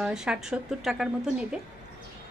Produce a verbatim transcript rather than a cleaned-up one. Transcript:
ষাট সত্তর টাকার মতো নেবে।